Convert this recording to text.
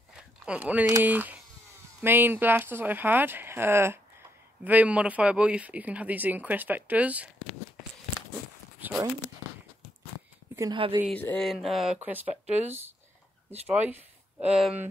One of the main blasters I've had, very modifiable. You can have these in Kriss Vectors. Sorry. You can have these in Kriss Vectors, the Strife.